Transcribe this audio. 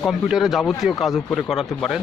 কম্পিউটারে যাবতীয় কাজ উপরে করাতে পারেন।